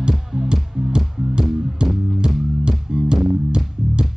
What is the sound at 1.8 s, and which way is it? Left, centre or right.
Music, right.